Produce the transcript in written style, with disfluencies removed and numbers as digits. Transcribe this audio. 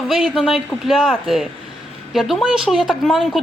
Вигідно навіть купляти. Я думаю, що я так маленько.